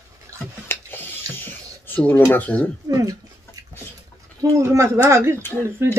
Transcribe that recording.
सुँगुरको मासु हैन? सुँगुरको मासु भए अघि।